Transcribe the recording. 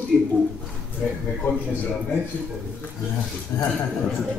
Τύπου. Με κόκκινες γραμμές ή χωρίς;